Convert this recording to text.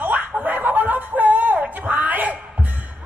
อะ มึงไม่ให้ความเคารพกู ชิบหาย